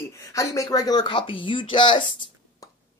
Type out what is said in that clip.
How do you make regular coffee? You just